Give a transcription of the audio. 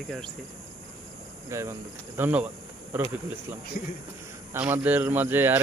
থেকে আসছি। গাইবান্ধা থেকে। ধন্যবাদ রফিকুল ইসলাম। আমাদের মাঝে।